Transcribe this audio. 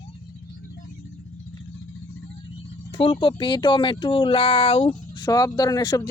ফুলকপি, টমেটো, লাউ সব ধরনের সবজি।